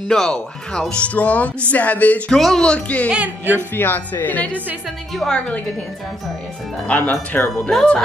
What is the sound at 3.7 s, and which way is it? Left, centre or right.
Speech, left.